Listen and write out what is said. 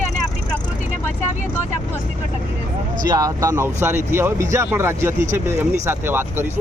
અને આપણી પ્રકૃતિને બચાવીએ તો જ આપણું અસ્તિત્વ ટકી રહેશે. જે આ હતા નવસારીથી. હવે બીજા પણ રાજ્યથી છે, એમની સાથે વાત કરીશું.